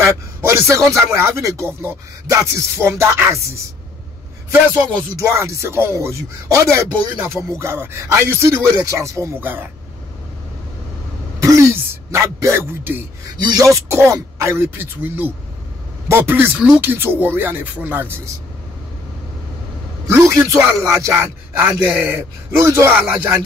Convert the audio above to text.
Or the second time we're having a governor that is from that axis. First one was Udua and the second one was you. All the Ebori from Oghara. And you see the way they transform Oghara. Please, not beg we day. You just come. I repeat, we know. But please look into Warri and Effurun axis. Look into Alaja and look into Alaja and.